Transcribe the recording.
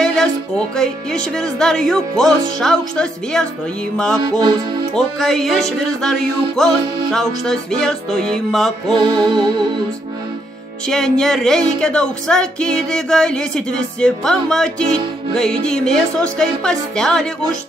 O kai išvirs dar jukos, šaukštą sviesto įmakos. O kai išvirs dar jukos, šaukštą sviesto įmakos. Čia nereikia daug sakyti, galėsit visi pamatyt, gaidy mėsos kaip pastelį už.